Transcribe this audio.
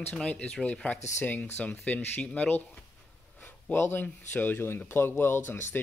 Tonight is really practicing some thin sheet metal welding, so doing the plug welds and the stitch.